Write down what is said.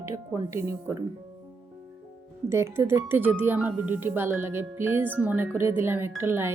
Continue করুন। দেখতে দেখতে যদি আমার ভিডিওটি ভালো লাগে, প্লিজ মনে করে দিলাম একটা লাইক।